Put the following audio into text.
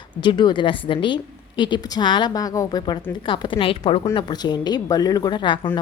జిడ్డు వదిలేస్తుందండి. ఈ టిప్ చాలా బాగా ఉపయోగపడుతుంది. కాకపోతే నైట్ పడుకున్నప్పుడు చేయండి, బల్లులు కూడా రాకుండా.